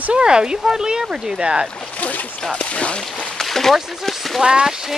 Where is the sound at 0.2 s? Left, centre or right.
Right.